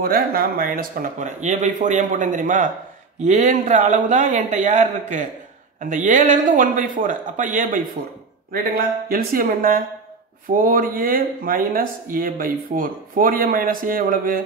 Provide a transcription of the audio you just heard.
நான் மைனஸ் பண்ண போகிறேன். A by 4 ஏன் போட்டேன் தெரியுமா? ஏன்ற அளவு தான் என்கிட்ட யார் இருக்கு, அந்த ஏலேருந்து 1/4, அப்போ A by 4, ரைட்டுங்களா? எல்சிஎம் என்ன? 4a minus a by 4. 4a minus a எவ்வளவு?